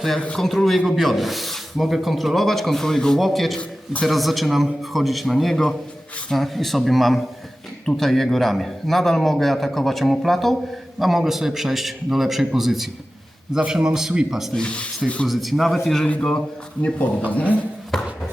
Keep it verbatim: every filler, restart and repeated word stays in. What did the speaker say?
To ja kontroluję jego biodra. Mogę kontrolować, kontroluję jego łokieć i teraz zaczynam wchodzić na niego, tak, i sobie mam tutaj jego ramię. Nadal mogę atakować omoplatą, a mogę sobie przejść do lepszej pozycji. Zawsze mam sweepa z tej, z tej pozycji, nawet jeżeli go nie poddam. Nie?